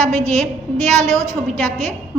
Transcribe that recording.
যাবে যে দেয়ালেও ছবিটাকে।